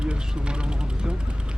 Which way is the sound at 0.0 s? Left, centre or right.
Right.